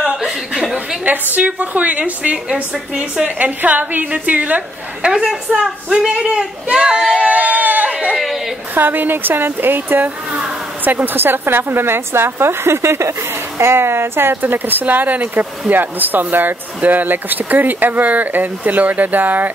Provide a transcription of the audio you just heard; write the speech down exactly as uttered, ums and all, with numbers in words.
Echt super goede instructrice. En Gabi natuurlijk. En we zijn geslaagd. We made it! Yay! Gabi en ik zijn aan het eten. Zij komt gezellig vanavond bij mij slapen. En zij had een lekkere salade en ik heb, ja, de standaard, de lekkerste curry ever. En Telorda daar.